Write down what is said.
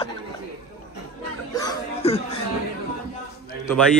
तो भाई।